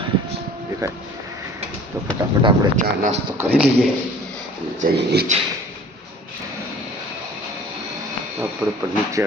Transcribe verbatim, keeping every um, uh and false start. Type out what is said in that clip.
દેખાય. તો ફટાફટ આપણે ચા નાસ્તો કરી લઈએ અને જઈએ નીચે. આપણે પણ નીચે.